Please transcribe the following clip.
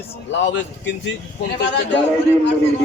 লাউ কিনছি 50 টাকা।